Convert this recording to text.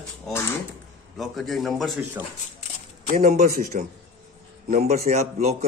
और ये लॉक कर दिया। नंबर सिस्टम, ये number system, number से आप लॉक कर।